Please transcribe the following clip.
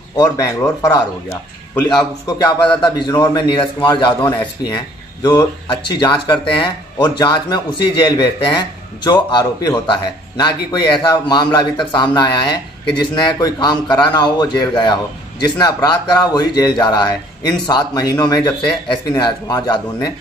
और बेंगलोर फरार हो गया। पुलिस अब उसको क्या पता था बिजनौर में नीरज कुमार जादौन एसपी हैं जो अच्छी जांच करते हैं और जांच में उसी जेल भेजते हैं जो आरोपी होता है, ना कि कोई ऐसा मामला अभी तक सामने आया है कि जिसने कोई काम करा ना हो वो जेल गया हो, जिसने अपराध करा वही जेल जा रहा है। इन 7 महीनों में जब से एसपी नीरज कुमार जादौन ने।